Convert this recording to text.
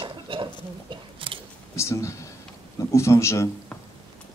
Ufam, że